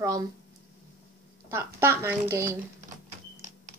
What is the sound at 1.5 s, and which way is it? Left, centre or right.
A woman's voice, centre.